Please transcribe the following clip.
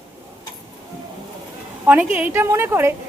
অনেকে এইটা মনে করে।